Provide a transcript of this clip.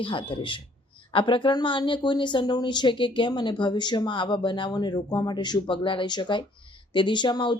હાથ ધરી છે. આ પ્રકરણમાં અન્ય કોઈની સંડોવણી છે કે કેમ અને ભવિષ્યમાં આવા બનાવોને રોકવા માટે શું પગલાં લઈ શકાય તે દિશામાં.